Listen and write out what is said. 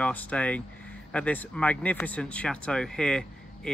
Are staying at this magnificent chateau here.